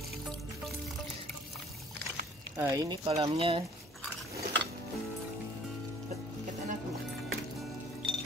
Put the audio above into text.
Nah, ini kolamnya.